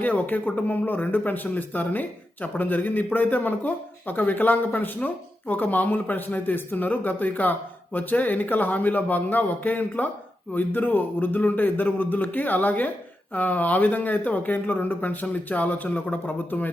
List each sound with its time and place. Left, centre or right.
0.0 s speech: left